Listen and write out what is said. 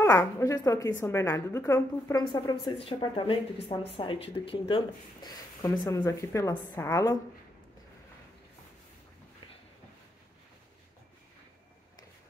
Olá, hoje eu estou aqui em São Bernardo do Campo para mostrar para vocês este apartamento que está no site do QuintoAndar. Começamos aqui pela sala.